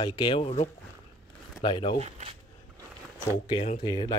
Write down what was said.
Kéo rút đầy đủ, phụ kiện thì đầy.